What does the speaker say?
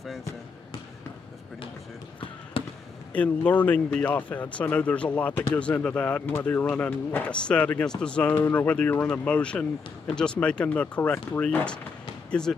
Offense, and that's pretty much it. In learning the offense, I know there's a lot that goes into that, and whether you're running like a set against a zone or whether you're running motion and just making the correct reads, is it